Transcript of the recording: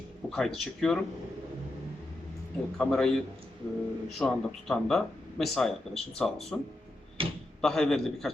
Bu kaydı çekiyorum. Kamerayı şu anda tutan da mesai arkadaşım sağ olsun. Daha evvel de birkaç